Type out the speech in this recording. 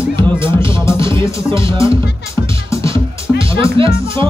So, sollen wir schon mal was zum nächsten Song sagen? Also als nächsten Song.